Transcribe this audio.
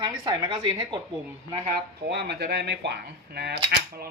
ครั้งที่ใส่ magazine ให้กดปุ่มนะครับ เพราะว่ามันจะได้ไม่ขวางนะครับอ่ะมาลอง